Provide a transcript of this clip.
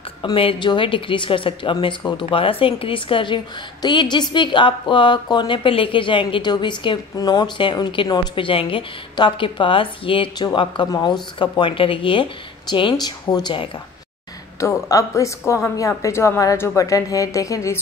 मैं जो है डिक्रीज़ कर सकती हूँ। अब मैं इसको दोबारा से इंक्रीज़ कर रही हूँ। तो ये जिस भी आप कोने पे लेके जाएंगे, जो भी इसके नोट्स हैं उनके नोट्स पे जाएंगे तो आपके पास ये जो आपका माउस का पॉइंटर है ये चेंज हो जाएगा। तो अब इसको हम यहाँ पे जो हमारा जो बटन है देखें।